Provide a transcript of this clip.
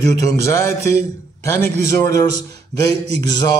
Due to anxiety, panic disorders, they exhaust.